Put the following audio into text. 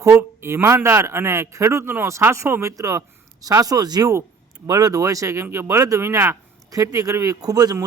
ખૂબ ઈમાનદાર અને ખેડૂતનો સાચો મિત્ર, સાચો જીવ બળદ હોય છે. કેમ કે બળદ વિના ખેતી કરવી ખૂબ જ.